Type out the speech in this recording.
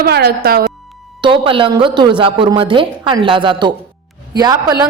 बाळगता तो पलंग तुळजापूरमध्ये आणला जातो. या पलंग.